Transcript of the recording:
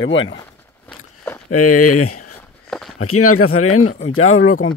Bueno, aquí en Alcazarén, ya os lo he contado.